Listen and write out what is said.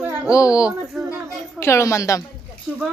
ಓ ಓ ಕೇಳು ಮಂದಮ್.